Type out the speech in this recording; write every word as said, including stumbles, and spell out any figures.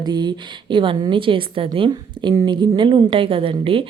ఇవన్నీ చేస్తుంది. ఇన్ని గిన్నెలు ఉంటాయి కదండి.